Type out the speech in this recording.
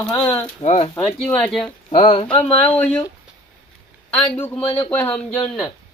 હા. હા. સાચી વાત છે. હા. પણ મારું ઓછું આ દુઃખ મને કોઈ સમજણ ના.